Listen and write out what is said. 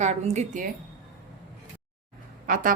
काढून घेते. आता.